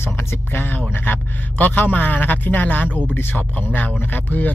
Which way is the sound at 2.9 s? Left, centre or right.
Right.